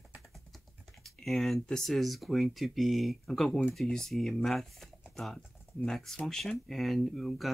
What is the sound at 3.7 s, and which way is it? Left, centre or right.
Speech, centre.